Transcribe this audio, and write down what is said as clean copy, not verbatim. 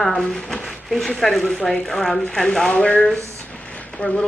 I think she said it was like around $10 or a little